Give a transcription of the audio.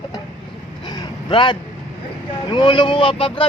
Brad, yung ulo mo pa, Brad.